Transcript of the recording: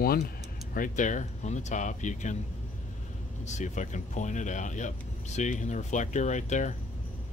One right there on the top. You can, let's see if I can point it out. Yep, see in the reflector right there?